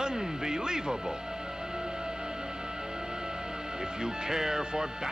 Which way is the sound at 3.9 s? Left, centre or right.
Centre.